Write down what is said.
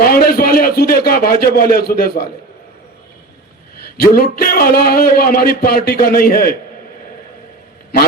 कांग्रेस वाले असू दे का भाजपा वाले असू दे साले, जो लुटने वाला है वो हमारी पार्टी का नहीं है।